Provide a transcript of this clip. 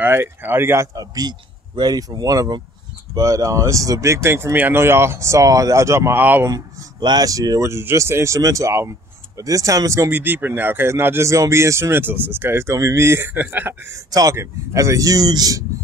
All right, I already got a beat ready from one of them, but this is a big thing for me. I know y'all saw that I dropped my album last year, which was just an instrumental album, but this time it's gonna be deeper now, okay? It's not just gonna be instrumentals, okay? It's gonna be me talking. That's a huge